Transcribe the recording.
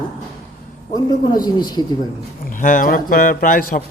অন্য কোনো জিনিস খেতে পারবো। হ্যাঁ, আমরা প্রায় সব।